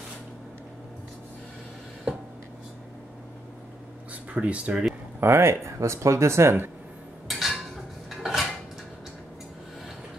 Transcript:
It's pretty sturdy. All right, let's plug this in.